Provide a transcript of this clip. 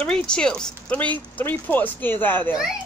Three chips, three pork skins out of there.